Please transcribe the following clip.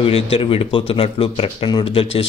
వీరిద్దరు విడిపోతున్నట్లు ప్రకటన విడుదల చేశారు.